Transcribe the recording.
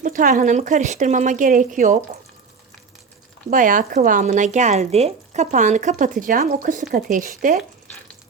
Bu tarhanamı karıştırmama gerek yok. Bayağı kıvamına geldi. Kapağını kapatacağım. O kısık ateşte.